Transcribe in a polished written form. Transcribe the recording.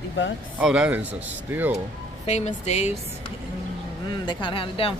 Bucks. Oh, that is a steal. Famous Dave's. They kind of had it down.